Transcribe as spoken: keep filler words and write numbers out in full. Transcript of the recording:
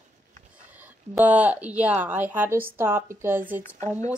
But yeah, I had to stop because it's almost